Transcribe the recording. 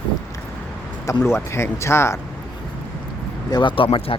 ตำรวจแห่งชาติ เรียกว่ากองบัญชา